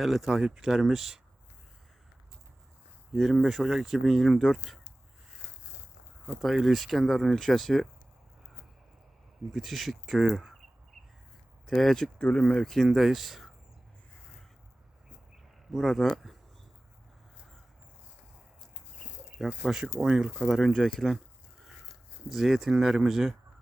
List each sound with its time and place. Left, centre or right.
0.0 s speech: centre
3.1 s speech: centre
6.4 s speech: centre
9.5 s speech: centre
11.6 s speech: centre
15.7 s speech: centre
19.4 s speech: centre
19.8 s speech: right
20.4 s speech: centre
22.3 s speech: centre